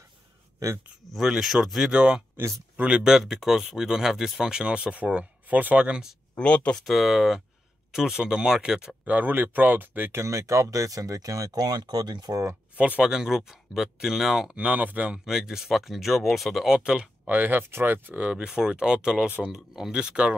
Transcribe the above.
It's really short video. It's really bad because we don't have this function also for Volkswagens. A lot of the tools on the market are really proud they can make updates and they can make online coding for Volkswagen Group, but till now none of them make this fucking job. Also the Autel, I have tried before with Autel also on this car.